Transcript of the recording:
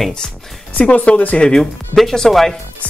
Se gostou desse review, deixa seu like, se